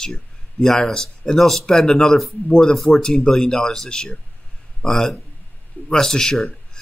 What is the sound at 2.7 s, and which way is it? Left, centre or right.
Speech, centre.